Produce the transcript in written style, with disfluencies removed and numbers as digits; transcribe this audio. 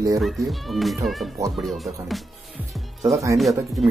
Layer होती है और मीठा होता है, बहुत बढ़िया होता है खाने में। ज़्यादा खाया नहीं जाता क्योंकि।